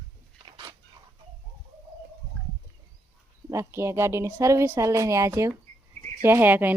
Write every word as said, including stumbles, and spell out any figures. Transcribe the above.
બાકી આ ગાડીની સર્વિસ હાલે ને આજે જ્યાં આગળ.